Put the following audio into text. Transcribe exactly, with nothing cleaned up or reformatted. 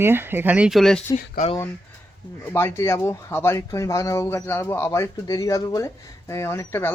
নিয়ে এখানেই চলে এসেছি, কারণ বাড়িতে যাব, আবার একটুখানি ভাগনাবাবুর কাছে দাঁড়াবো, আবার একটু দেরি হবে বলে অনেকটা বেলা।